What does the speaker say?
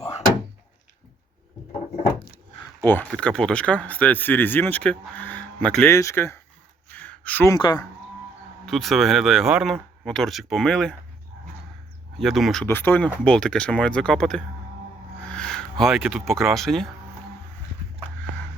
О, підкапоточка. Стоять всі резиночки, наклеєчки, шумка. Тут все виглядає гарно. Моторчик помили. Я думаю, що достойно. Болтики ще мають закапати. Гайки тут покрашені.